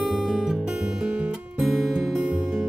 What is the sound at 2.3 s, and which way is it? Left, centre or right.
Music, right.